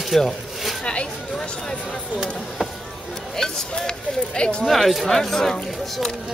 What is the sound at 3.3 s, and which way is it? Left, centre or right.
A man's voice, centre.